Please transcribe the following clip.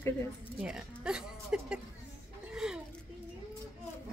Look at this. Yeah.